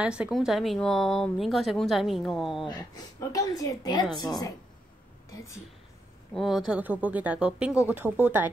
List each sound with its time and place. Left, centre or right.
0.0 s a woman's voice: centre
2.6 s a woman's voice: centre
5.3 s a woman's voice: centre
6.3 s a woman's voice: centre